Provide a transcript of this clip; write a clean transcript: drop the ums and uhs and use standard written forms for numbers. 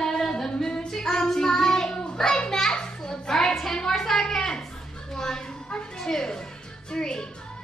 Of the moon to get to you. My mask slipped. All right, 10 more seconds. 1, 2, 3.